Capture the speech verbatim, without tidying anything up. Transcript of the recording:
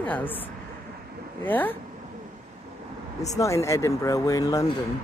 Us. Yeah? It's not in Edinburgh, we're in London.